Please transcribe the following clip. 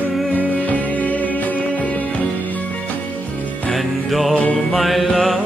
And all my love.